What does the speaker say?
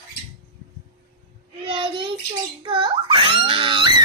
Ready, set, go.